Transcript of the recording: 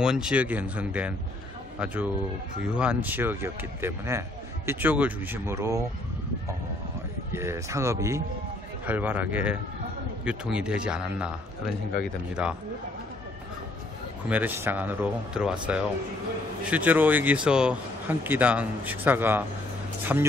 공원 지역에 형성된 아주 부유한 지역이었기 때문에 이쪽을 중심으로 이게 상업이 활발하게 유통이 되지 않았나 그런 생각이 듭니다. 크메르 시장 안으로 들어왔어요. 실제로 여기서 한 끼당 식사가 3